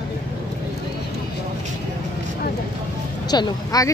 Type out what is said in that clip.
चलो आगे।